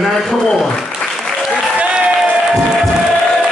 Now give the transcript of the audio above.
Now, come on.